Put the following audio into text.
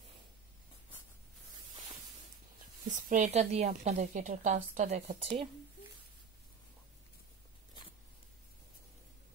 স্প্রেটা দিয়ে আপনাদেরকে এটার কাজটা দেখাচ্ছি।